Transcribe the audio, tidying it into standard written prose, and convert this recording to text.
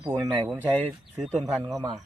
ปลูกใหม่ๆผมใช้ซื้อต้นพันธุ์เข้ามา